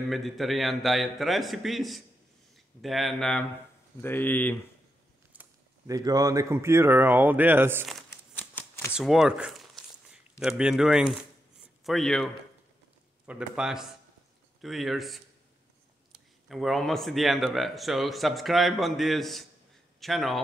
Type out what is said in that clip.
Mediterranean diet recipes. Then they go on the computer. All this is work they've been doing for you for the past 2 years, and we're almost at the end of it. So subscribe on this channel.